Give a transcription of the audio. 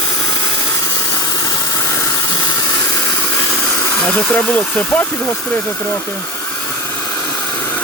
Може, треба було цепа підгострити трохи.